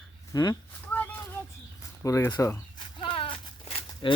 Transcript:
হুম, পড়ে গেছি। পড়ে গেছো? হ্যাঁ।